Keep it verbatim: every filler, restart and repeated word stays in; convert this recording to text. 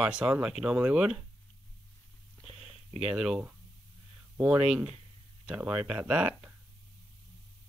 On like you normally would. You get a little warning, don't worry about that.